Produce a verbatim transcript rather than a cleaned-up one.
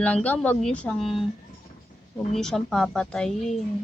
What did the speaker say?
Langgam, wag niyo siyang, wag niyo siyang papatayin.